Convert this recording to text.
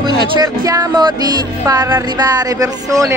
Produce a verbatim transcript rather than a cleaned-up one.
Quindi cerchiamo di far arrivare persone.